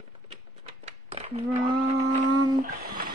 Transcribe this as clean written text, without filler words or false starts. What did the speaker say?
From.